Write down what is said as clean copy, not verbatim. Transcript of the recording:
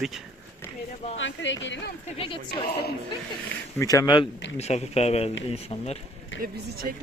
Merhaba. Ankara'ya geleni Anıtkabir'e götürüyoruz. Hepinizi bekleriz. Mükemmel misafirperver insanlar. Ve bizi çek.